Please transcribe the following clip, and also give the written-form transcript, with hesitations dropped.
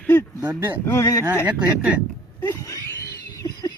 దొడ్డే. ఎక్కు ఎక్కు.